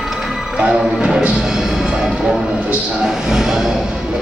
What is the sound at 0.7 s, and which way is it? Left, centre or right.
Music, centre.